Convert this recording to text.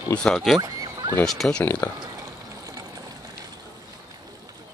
우수하게 고정시켜 줍니다.